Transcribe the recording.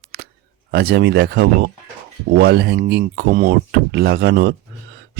আজ আমি দেখাবো wall hanging commode লাগানোর।